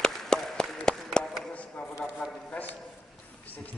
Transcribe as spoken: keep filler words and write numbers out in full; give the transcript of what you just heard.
Evet, şimdi laflar bu laflar bitmez. Biz de.